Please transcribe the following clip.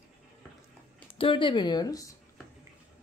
Dörde bölüyoruz.